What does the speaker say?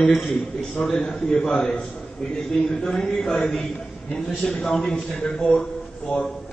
Mandatory, it's not an IFRS. It is being recommended by the International Accounting Standard Board for